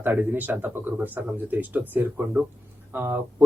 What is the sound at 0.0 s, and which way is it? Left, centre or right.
Speech, right.